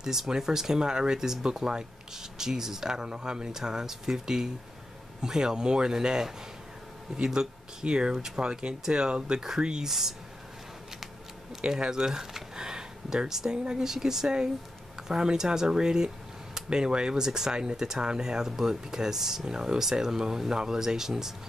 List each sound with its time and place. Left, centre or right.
0.0 s speech: centre
9.8 s speech: centre
11.6 s speech: centre